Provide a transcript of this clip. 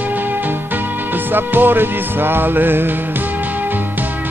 Sapore di sale.